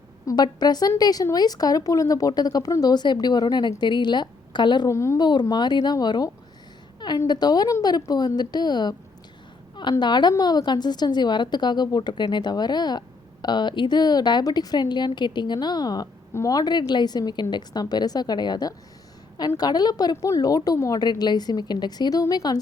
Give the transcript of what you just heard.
But presentation wise கருப்பு உளுந்து போட்டதுக்கப்புறம் தோசை எப்படி வரும்னு எனக்கு தெரியல. கலர் ரொம்ப ஒரு மாதிரி தான் வரும். அண்டு துவரம் பருப்பு வந்துட்டு அந்த அடமாவு கன்சிஸ்டன்சி வரத்துக்காக போட்டிருக்கேனே தவிர இது டயபெட்டிக் ஃப்ரெண்ட்லியான்னு கேட்டிங்கன்னா moderate glycemic index தான், பெருசாக கிடையாது. And கடலைப்பருப்பும் low to moderate glycemic index. இதுவுமே.